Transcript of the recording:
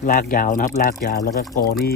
รากยาวนะครับรากยาวแล้วก็กอนี่